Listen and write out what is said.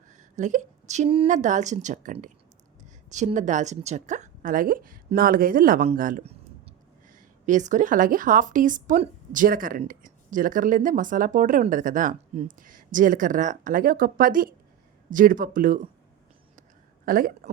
అలాగే చిన్న దాల్చిన చెక్క అండి, చిన్న దాల్చిన చెక్క, అలాగే 4-5 లవంగాలు వేసుకొని, అలాగే half tea spoon జీలకర్ర అండి. జీలకర్ర లేనిదే మసాలా పౌడరే ఉండదు కదా. జీలకర్ర, అలాగే ఒక 10 జీడిపప్పులు, అలాగే.